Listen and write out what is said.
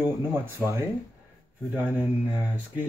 Nummer 2 für deinen Skill.